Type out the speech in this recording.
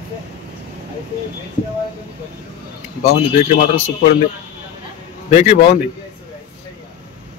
బాగుంది బేకరీ మాత్రం సూపర్ ఉంది. బేకరీ బాగుంది.